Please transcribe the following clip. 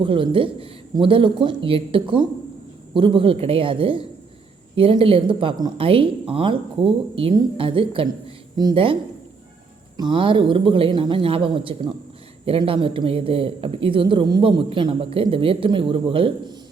வந்து முதலுக்கும் எட்டுக்கும் உருபுகள் கிடையாது. இரண்டிலிருந்து பார்க்கணும். ஐ, ஆல், கு, இன், அது, கண். இந்த 6 உருபுகளையும் நாம் ஞாபகம் வச்சுக்கணும். இரண்டாம் வேற்றுமை எது அப்படி இது வந்து ரொம்ப முக்கியம் நமக்கு. இந்த வேற்றுமை உருபுகள்.